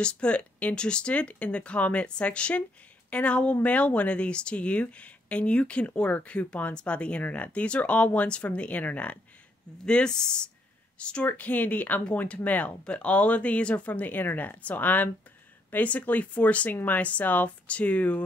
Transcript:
Just put interested in the comment section and I will mail one of these to you, and you can order coupons by the internet. These are all ones from the internet. This Stork candy I'm going to mail, but all of these are from the internet. So I'm basically forcing myself to